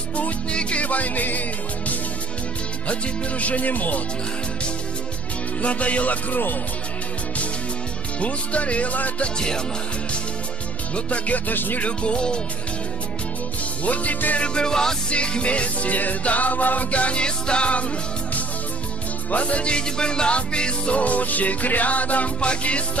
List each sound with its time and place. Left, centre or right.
0.5 s music: left
2.9 s music: left
5.6 s music: left
8.2 s music: left
11.1 s music: left
11.8 s music: left
13.8 s music: left
14.4 s music: left
15.0 s music: left
19.3 s music: left
22.4 s music: left